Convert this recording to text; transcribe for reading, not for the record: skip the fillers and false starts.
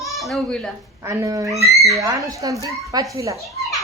नववीला. आणि अनुष्का ती पाचवीला.